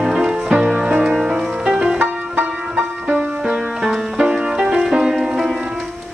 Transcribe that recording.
(no speech)